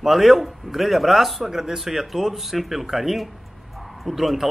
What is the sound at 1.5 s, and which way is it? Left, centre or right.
Speech, centre.